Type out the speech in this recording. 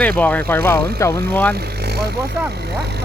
ได้บอกให้ข่อยเว้าเจ้ามันม่วน ข่อยบ่สั่งเนี่ย